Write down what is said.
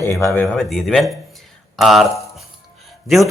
এভাবে এভাবে দিয়ে দিবেন। আর যেহেতু